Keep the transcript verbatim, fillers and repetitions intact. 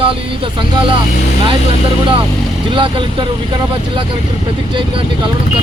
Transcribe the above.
వివిధ సంఘాల నాయకులందరూ కూడా జిల్లా కలెక్టర్, వికారాబాద్ జిల్లా కలెక్టర్ ప్రతీక్ జైన్ గారిని కలవడం.